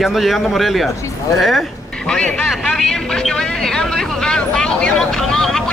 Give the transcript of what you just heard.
Ando llegando a Morelia. ¿Eh? Oye, está bien, pues que vaya llegando, hijo, todo bien, no.